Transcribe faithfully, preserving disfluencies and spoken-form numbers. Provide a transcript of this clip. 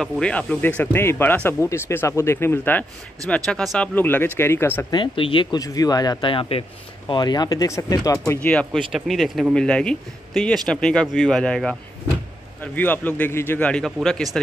पूरे आप लोग देख सकते हैं, ये बड़ा सा बूट स्पेस आपको देखने मिलता है। इसमें अच्छा खासा आप लोग लगेज कैरी कर सकते हैं। तो ये कुछ व्यू आ जाता है यहाँ पे। और यहाँ पे देख सकते हैं तो आपको ये आपको स्टेपनी देखने को मिल जाएगी। तो ये स्टेपनी का व्यू आ जाएगा। और व्यू आप लोग देख लीजिए गाड़ी का पूरा किस तरह।